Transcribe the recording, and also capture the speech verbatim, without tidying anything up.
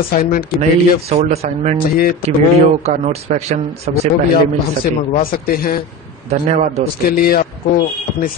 Assignment की P D F नई solved assignment की चाहिए तो वो वीडियो का नोटिफिकेशन सबसे पहले वो भी आप हमसे मिल सके। मंगवा सकते हैं। धन्यवाद दोस्तों। उसके लिए आपको अपने।